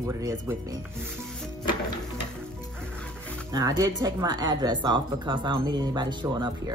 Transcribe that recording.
What it is with me. Now, I did take my address off because I don't need anybody showing up here.